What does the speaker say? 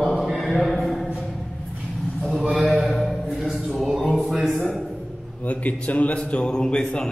അതുപോലെ ഇത് store room space. അത് കിച്ചണിലെ store room space ആണ്.